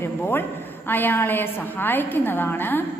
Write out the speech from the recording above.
വരുമ്പോൾ അയാളെ സഹായിക്കുന്നതാണ്.